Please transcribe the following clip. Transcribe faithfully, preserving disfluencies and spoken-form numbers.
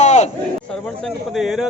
Sarwan Singh Pandher.